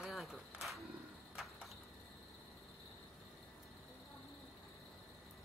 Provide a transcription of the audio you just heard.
げないと。